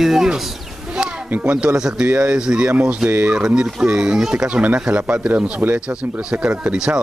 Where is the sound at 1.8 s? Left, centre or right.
Centre.